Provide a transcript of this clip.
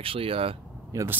Actually, you know, the